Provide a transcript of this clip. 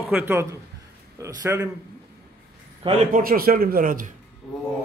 Koliko je to Selim? Kad je počeo Selim da radi?